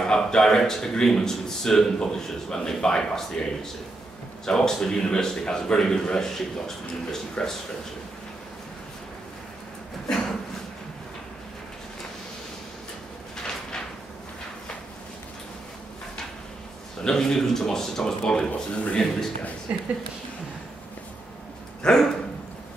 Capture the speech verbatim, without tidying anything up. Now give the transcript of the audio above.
Have direct agreements with certain publishers when they bypass the agency. So Oxford University has a very good relationship with Oxford University Press, strangely. So nobody knew who Thomas, Sir Thomas Bodley was, and nobody knew who this guy is. No?